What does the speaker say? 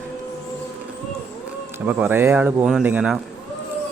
അപ്പോൾ കുറേ ആൾ പോകുന്നുണ്ട് ഇങ്ങനെ.